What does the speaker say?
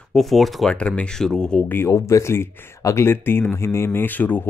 वो fourth quarter में शुरू होगी। ऑब्वियसली अगले 3 महीने में शुरू।